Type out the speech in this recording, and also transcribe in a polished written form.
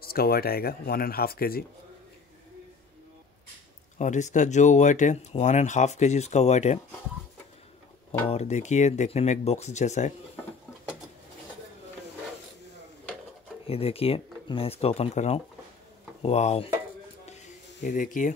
इसका वेट आएगा 1.5 kg। और इसका जो वेट है 1.5 kg उसका वेट है। और देखिए, देखने में एक बॉक्स जैसा है। ये देखिए, मैं इसको ओपन कर रहा हूँ। वाह, ये देखिए।